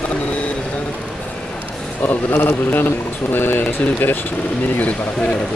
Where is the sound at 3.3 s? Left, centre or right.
Left.